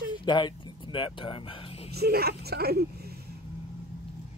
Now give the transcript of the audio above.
Nap time. Snap time.